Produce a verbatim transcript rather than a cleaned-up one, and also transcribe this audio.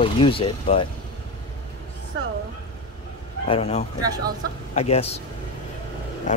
Use it, but So, I don't know. Trash also? I guess.